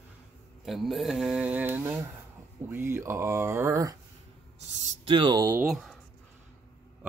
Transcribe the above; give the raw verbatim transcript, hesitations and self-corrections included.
And then we are still